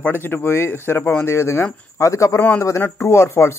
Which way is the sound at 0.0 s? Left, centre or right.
Left.